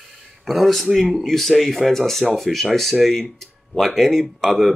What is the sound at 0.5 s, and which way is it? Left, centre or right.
Speech, centre.